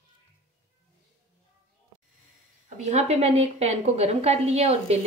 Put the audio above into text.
अब यहाँ पे मैंने एक पैन को गरम कर लिया और बेले।